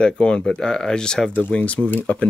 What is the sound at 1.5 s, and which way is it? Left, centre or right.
Speech, left.